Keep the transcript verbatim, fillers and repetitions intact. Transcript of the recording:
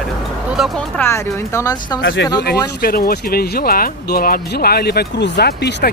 Tudo ao contrário. Então nós estamos esperando o ônibus. A gente espera um ônibus que vem de lá, do lado de lá, ele vai cruzar a pista.